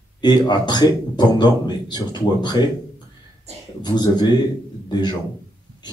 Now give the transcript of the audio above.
Et après, ou pendant, mais surtout après, vous avez des gens.